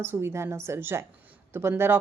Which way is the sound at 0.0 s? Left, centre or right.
Right.